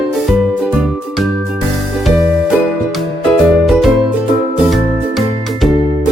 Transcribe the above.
(no speech)